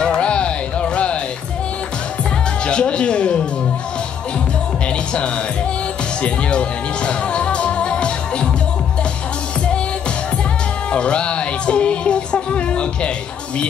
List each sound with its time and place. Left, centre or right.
0.0 s music: left
2.6 s music: left
7.1 s music: left
10.9 s music: left